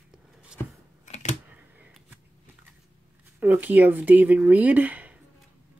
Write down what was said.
Rookie of David Reed.